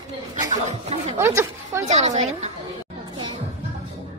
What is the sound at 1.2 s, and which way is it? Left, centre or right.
Speech, centre.